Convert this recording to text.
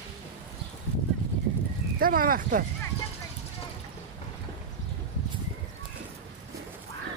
Kem anahtar.